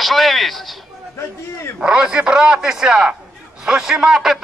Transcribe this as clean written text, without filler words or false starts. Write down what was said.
Можливість розібратися з усіма питаннями.